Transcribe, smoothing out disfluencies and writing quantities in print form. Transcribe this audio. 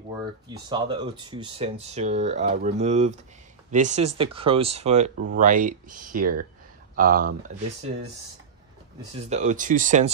Worked. You saw the O2 sensor removed. This is the crow's foot right here. This is the O2 sensor.